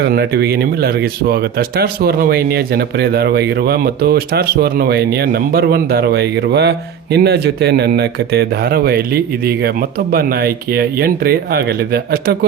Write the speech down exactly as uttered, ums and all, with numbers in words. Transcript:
ಟಿವಿಗೆ ನಿಮ್ಮೆಲ್ಲರಿಗೆ ಸ್ವಾಗತ. ಸ್ಟಾರ್ ಸುವರ್ಣ ವಾಹಿನಿಯ ಜನಪ್ರಿಯ ಧಾರಾವಾಹಿಗಿರುವ ಮತ್ತು ಸ್ಟಾರ್ ಸುವರ್ಣ ವಾಹಿನಿಯ ನಂಬರ್ ಒನ್ ಧಾರಾವಾಹಿಗಿರುವ ನಿನ್ನ ಜೊತೆ ನನ್ನ ಕತೆ ಧಾರಾವಾಹಿಯಲ್ಲಿ ಇದೀಗ ಮತ್ತೊಬ್ಬ ನಾಯಕಿಯ ಎಂಟ್ರಿ ಆಗಲಿದೆ. ಅಷ್ಟಕ್ಕೂ.